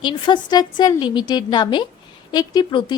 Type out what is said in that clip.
Infrastructure limited নামে একটি।